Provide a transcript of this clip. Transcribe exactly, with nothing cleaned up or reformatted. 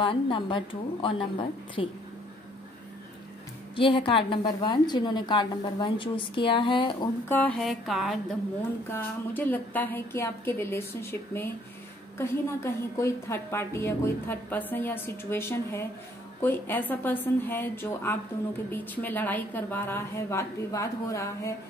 One, number two और number three. ये है card number one. जिन्होंने card number one choose किया है उनका है card the moon का। मुझे लगता है कि आपके रिलेशनशिप में कहीं ना कहीं कोई थर्ड पार्टी या कोई थर्ड पर्सन या सिचुएशन है, कोई ऐसा पर्सन है जो आप दोनों के बीच में लड़ाई करवा रहा है, वाद विवाद हो रहा है।